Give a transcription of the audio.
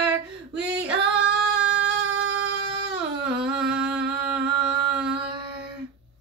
We are.